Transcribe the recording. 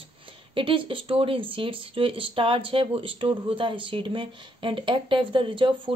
It is stored in seeds, जो starch है वो स्टोर होता है सीड में, and act as the reserve food.